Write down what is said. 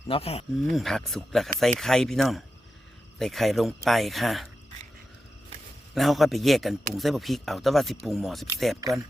เนาะค่ะผักสุกแล้วก็ใส่ไข่พี่น้อง ใส่ไข่ลงไปค่ะ แล้วเราก็ไปแยกกันปรุงใส่บักพริกเอาแต่ว่าสิปรุงหม้อแซ่บๆก่อน